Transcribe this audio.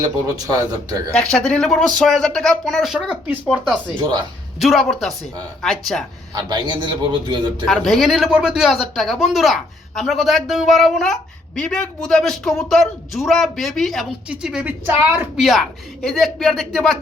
পড়বো 6000 টাকা। একসাথে নিলে পড়বো 6000 টাকা, 1500 টাকা পিস পড়তে আছে। জোড়া। জোড়া পড়তে আছে। হ্যাঁ। আচ্ছা। আর ভেঙে নিলে পড়বো 2000 টাকা। আর ভেঙে নিলে পড়বে 2000 টাকা। বন্ধুরা, আমরা কথা একদমই বাড়াবো না। বিবেক বুদাপেস্ট কবুতর জোড়া বেবি এবং চিচি বেবি 4 পেয়ার। এই যে এক পেয়ার দেখতে পাচ্ছি।